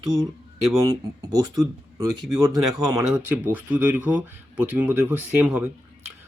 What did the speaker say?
এবং বস্তুর রৈখিক বিবর্ধন এক হওয়া মানে হচ্ছে বস্তু দৈর্ঘ্য প্রতিবিম্ব দৈর্ঘ্য সেম হবে।